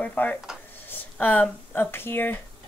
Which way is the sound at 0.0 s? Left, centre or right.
Centre.